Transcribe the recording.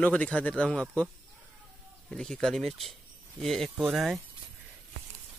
दोनों को दिखा देता हूँ आपको। ये देखिए काली मिर्च, ये एक पौधा है।